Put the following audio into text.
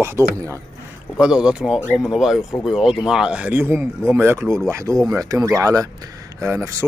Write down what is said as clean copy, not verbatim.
لوحدهم يعني. وبداوا دلوقتي هم ان بقى يخرجوا يقعدوا مع أهاليهم، ان هم ياكلوا لوحدهم ويعتمدوا على نفسهم.